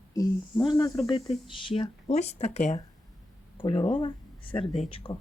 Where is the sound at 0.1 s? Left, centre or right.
Centre.